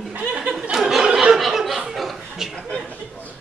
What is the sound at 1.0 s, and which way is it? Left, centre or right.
Snicker, centre.